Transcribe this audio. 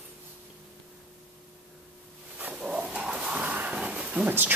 Oh, it's